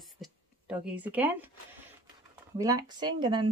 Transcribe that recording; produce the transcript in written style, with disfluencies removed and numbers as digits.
The doggies again, relaxing, and then